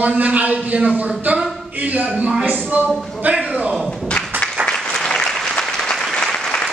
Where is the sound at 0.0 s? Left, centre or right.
Right.